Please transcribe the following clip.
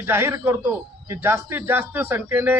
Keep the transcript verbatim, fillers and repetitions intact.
जाहीर करतो की जास्तीत जास्त संख्येने.